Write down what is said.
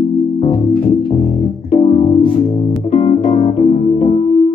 (no speech)